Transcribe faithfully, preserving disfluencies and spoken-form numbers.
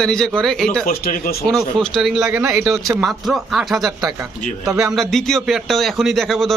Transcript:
নিজে করে। এটা fostering কোনো কোনো সমস্যা নেই। ফোস্টারিং লাগে না। এটা হচ্ছে মাত্র আট হাজার টাকা। জি ভাই। তবে আমরা দ্বিতীয় পেয়ারটাও এখনই দেখাবো।